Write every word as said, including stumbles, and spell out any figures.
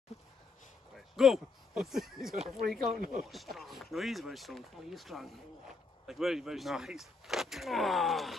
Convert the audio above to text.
Go! He's gonna freak out now. No, he's very strong. Oh, he's strong. Like very, very strong. Nice.